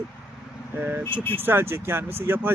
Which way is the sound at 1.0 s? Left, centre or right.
Right.